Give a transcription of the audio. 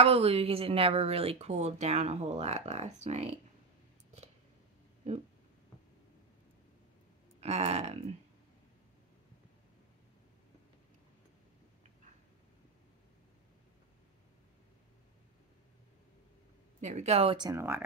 Probably because it never really cooled down a whole lot last night. Oop. There we go. It's in the water.